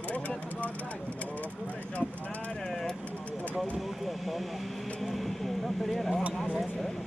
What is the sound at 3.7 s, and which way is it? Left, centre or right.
Vehicle, centre.